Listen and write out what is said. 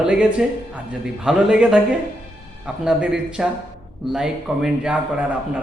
লেগেছে। আর যদি ভালো লেগে থাকে, আপনাদের ইচ্ছা, লাইক কমেন্ট যা করার আপনারা।